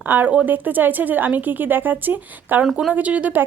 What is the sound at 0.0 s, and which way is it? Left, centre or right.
A woman's voice, right.